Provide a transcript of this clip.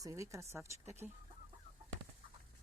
Красивий красавчик такий.